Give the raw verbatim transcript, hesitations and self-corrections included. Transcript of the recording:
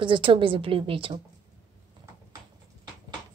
Because the tub is a blueberry tub.